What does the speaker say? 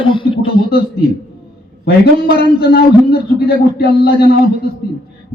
गोष्टी कुठं होत असतील, पैगंबरांचं नाव घेऊन जर चुकीच्या गोष्टी अल्लाच्या नावावर होत असतील.